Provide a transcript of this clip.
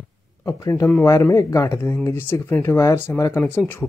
और फ्रेंड हम वायर में एक गांठ दे देंगे, जिससे कि फ्रेंड वायर से हमारा कनेक्शन छूट।